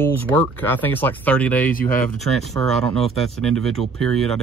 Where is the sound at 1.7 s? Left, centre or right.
Left.